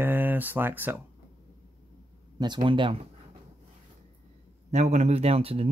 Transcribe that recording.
Just like so. And that's one down. Now we're going to move down to the